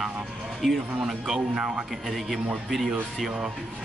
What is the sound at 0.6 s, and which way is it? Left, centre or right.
Speech, centre.